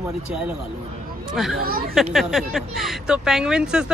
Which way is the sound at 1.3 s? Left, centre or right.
Centre.